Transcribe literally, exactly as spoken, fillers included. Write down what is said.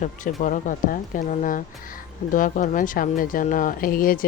সবচেয়ে বড় কথা। কেননা দোয়া করবেন সামনে যেন এগিয়ে।